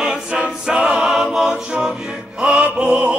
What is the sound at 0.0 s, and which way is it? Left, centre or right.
A capella, centre.